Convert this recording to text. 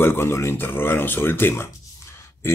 Cuando lo interrogaron sobre el tema.